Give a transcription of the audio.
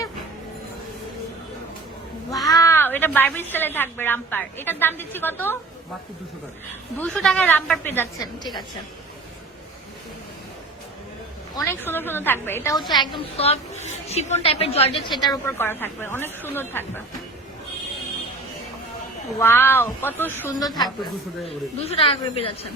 Wow, এটা Barbie স্টাইলে থাকবে রামপার। এটার দাম দিচ্ছি কত? মাত্র 200 টাকা। 200 টাকায় রামপার পেয়ে যাচ্ছেন, ঠিক আছে। অনেক সুন্দর সুন্দর থাকবে। এটা হচ্ছে একদম সফট শিফন টাইপের জর্জেট, সেটার উপর করা থাকবে, অনেক সুন্দর থাকবে। ওয়াও, কত সুন্দর থাকবে। মাত্র 200 টাকা করে। 200 টাকা করে পেয়ে যাচ্ছেন।